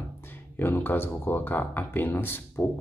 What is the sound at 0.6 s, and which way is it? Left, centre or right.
Speech, left.